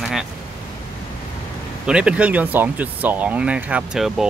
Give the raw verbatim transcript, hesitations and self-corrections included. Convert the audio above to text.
นะฮะ ตัวนี้เป็นเครื่องยนต์ สองจุดสอง นะครับเทอร์โบ